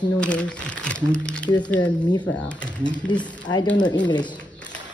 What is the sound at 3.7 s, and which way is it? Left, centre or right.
Speech, centre.